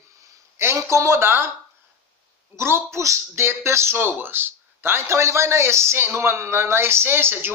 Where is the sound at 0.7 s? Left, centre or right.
Right.